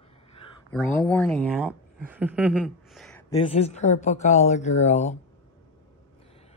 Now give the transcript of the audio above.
We're all worn out. This is Purple Collar Girl.